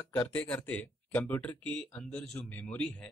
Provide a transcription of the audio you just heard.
करते करते कंप्यूटर के अंदर जो मेमोरी है।